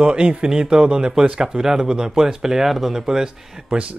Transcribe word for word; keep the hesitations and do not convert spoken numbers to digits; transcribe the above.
Infinito, donde puedes capturar, donde puedes pelear, donde puedes, pues,